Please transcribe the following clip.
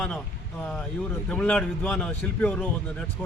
ಇವರು ತಮಿಳುನಾಡು ವಿದ್ವಾನ್ ಶಿಲ್ಪಿಯವರು ಒಂದು.